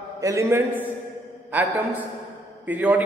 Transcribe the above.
Elements, atoms, periodic.